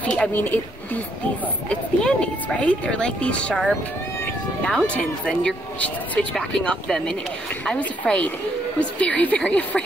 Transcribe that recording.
I mean, it's the Andes, right? They're like these sharp mountains and you're switchbacking up them, and I was afraid. I was very, very afraid.